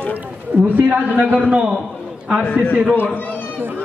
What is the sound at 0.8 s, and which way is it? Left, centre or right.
Speech, right.